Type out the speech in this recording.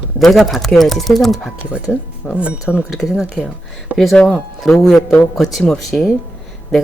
내가 바뀌어야지 세상도 바뀌거든. 저는 그렇게 생각해요. 그래서 노후에 또 거침없이.